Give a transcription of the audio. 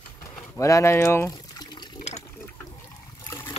Wala na yung.